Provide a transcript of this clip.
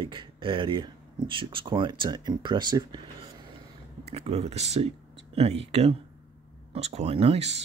area, which looks quite impressive. Go over the seat. There you go. That's quite nice.